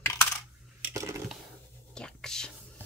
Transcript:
Yaksh.